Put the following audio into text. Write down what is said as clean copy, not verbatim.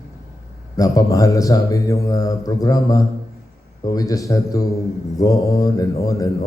Napamahal na sa amin yung programa. So we just had to go on and on and